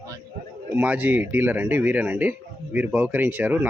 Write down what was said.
మాజీ డీలర్ అండి, వీరేనండి. వీరు బహుకరించారు.